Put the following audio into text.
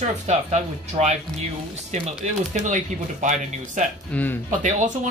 Of stuff that would drive new stimulate. It will stimulate people to buy the new set. But they also want.